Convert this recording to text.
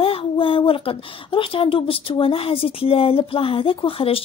ورقد. رحت عنده بستو أنا هزيت ال plat هذاك وخرجت.